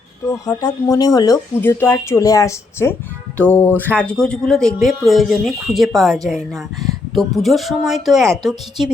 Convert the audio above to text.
তো হঠাৎ মনে হলো পুজো তো আর চলে আসছে, তো সাজগোজগুলো দেখবে প্রয়োজনে খুঁজে পাওয়া যায় না। তো পুজোর সময় তো এত খিচি।